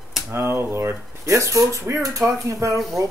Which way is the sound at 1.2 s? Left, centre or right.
Right.